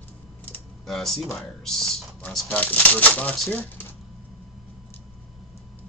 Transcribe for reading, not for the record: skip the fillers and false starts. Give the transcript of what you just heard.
C. Myers. Last pack of the first box here.